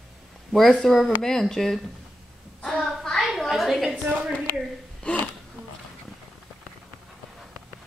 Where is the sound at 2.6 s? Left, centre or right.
Centre.